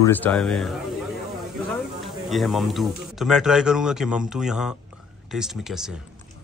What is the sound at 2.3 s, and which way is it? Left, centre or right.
A man's voice, centre.